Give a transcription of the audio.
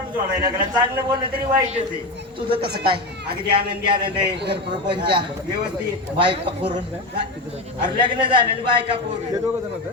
जोडायला लागला. चांगलं बोललं तरी वाईटच आहे. तुझं कसं काय? अगदी आनंदी आनंद आहे. घर प्रपंच? व्यवस्थित. बायका पोरं? अरे, लग्न झालं आणि बायका पोर.